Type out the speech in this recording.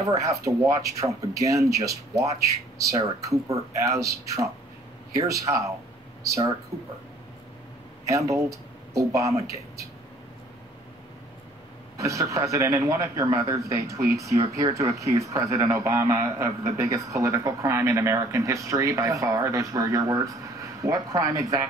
Never have to watch Trump again. Just watch Sarah Cooper as Trump. Here's how Sarah Cooper handled Obamagate. Mr. President, in one of your Mother's Day tweets, you appear to accuse President Obama of the biggest political crime in American history by far. Those were your words. What crime exactly?